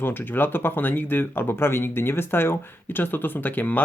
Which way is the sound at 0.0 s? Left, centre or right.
Left.